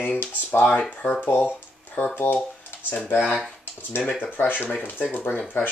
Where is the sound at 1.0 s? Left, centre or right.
Left.